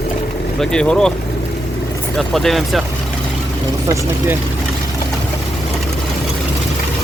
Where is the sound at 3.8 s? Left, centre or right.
Right.